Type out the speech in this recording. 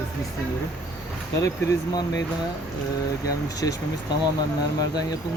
İstemiyorum. Kara prizman meydana gelmiş çeşmemiz tamamen mermerden yapılmış.